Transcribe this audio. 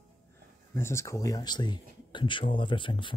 And this is cool, you actually control everything from